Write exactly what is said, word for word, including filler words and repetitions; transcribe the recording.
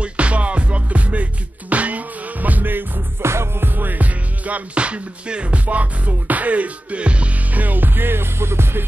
Five, about to make it three. My name will forever ring. Got him screaming damn, box on everything. Hell yeah for the paper.